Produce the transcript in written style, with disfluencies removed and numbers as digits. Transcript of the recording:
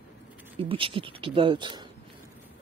И бычки тут кидают.